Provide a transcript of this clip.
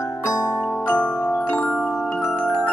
(no speech)